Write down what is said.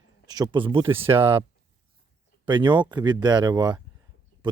Щоб позбутися пеньок від дерева,